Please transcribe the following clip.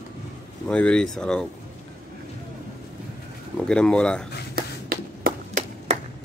No hay brisa, loco. No quieren volar.